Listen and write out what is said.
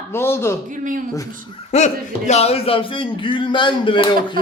Ne oldu? Gülmeyi unutmuşum. Özür dilerim. Ya Özlem, senin gülmen bile yok.